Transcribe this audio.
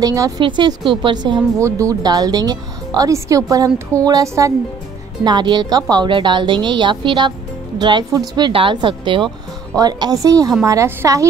देंगे और फिर से इसके ऊपर से हम वो दूध डाल देंगे और इसके ऊपर हम थोड़ा सा नारियल का पाउडर डाल देंगे या फिर आप ड्राई फ्रूट्स भी डाल सकते हो। और ऐसे ही हमारा शाही।